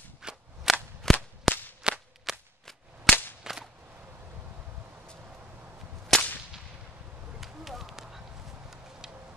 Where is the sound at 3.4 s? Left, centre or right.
Centre.